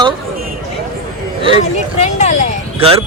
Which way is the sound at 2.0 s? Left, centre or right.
Left.